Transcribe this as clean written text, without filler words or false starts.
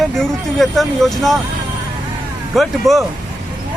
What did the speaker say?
निवृत्ती वेतन योजना गट ब.